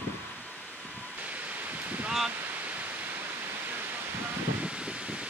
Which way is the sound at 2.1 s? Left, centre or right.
Centre.